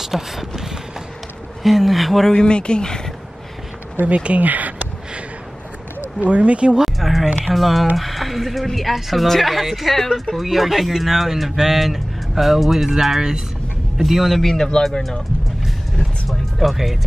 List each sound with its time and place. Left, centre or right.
0.0 s speech: centre
2.3 s speech: left
4.0 s speech: right
6.2 s speech: right
6.8 s a sound: centre
7.4 s speech: centre
14.4 s speech: centre
15.6 s music: centre